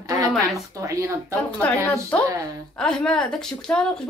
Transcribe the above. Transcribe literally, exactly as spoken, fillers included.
آه كان مقطوع علينا الضوء. مقطوع علينا الضوء. آه. راه ما داكشي قلت لها أنا كنت.